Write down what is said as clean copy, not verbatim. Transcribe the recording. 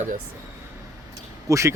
আছে। কুশি।